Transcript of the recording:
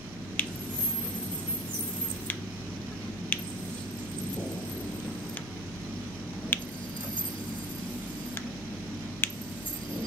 (no speech)